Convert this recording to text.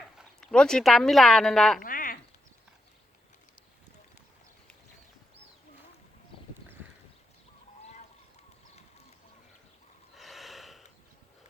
รถสิตำอีหล่านั่นล่ะ มา